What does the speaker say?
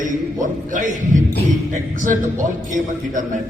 One guy hit me, exact the ball came and hit on my.